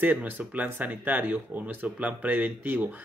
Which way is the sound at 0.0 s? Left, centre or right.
Right.